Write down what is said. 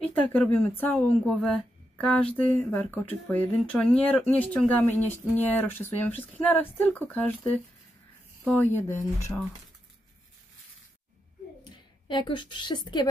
I tak robimy całą głowę, każdy warkoczyk pojedynczo. Nie ściągamy i nie rozczesujemy wszystkich naraz, tylko każdy pojedynczo. Jak już wszystkie